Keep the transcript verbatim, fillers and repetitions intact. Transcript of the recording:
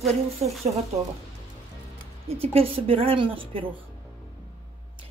Сварился, все готово. И теперь собираем наш пирог.